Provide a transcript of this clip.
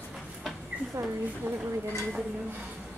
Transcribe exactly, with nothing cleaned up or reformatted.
I'm sorry, I didn't really get in the video.